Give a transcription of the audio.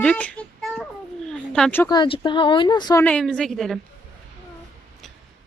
Tamam, çok azıcık daha oyna, sonra evimize gidelim.